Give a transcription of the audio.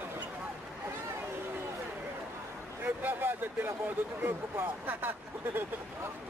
E te la faccio a te la foto, non ti preoccupare.